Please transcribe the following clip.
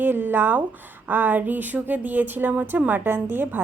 লাউ, আর রিশুকে দিয়েছিলাম হচ্ছে মাটন দিয়ে ভাত।